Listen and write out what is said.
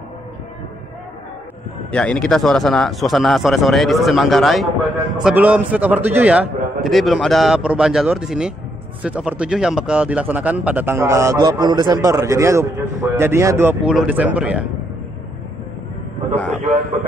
Ya, ini kita suasana sore-sore di stasiun Manggarai sebelum Switch Over 7 ya. Jadi belum ada perubahan jalur di sini. Switch Over 7 yang bakal dilaksanakan pada tanggal 20 Desember. Jadinya 20 Desember ya. Nah.